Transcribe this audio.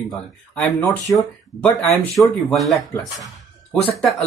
I am not sure, but I am sure कि 1 lakh plus है। हो सकता है।